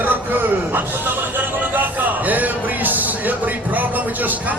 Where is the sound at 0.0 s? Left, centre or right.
Right.